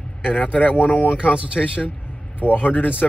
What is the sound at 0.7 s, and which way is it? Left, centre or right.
Speech, left.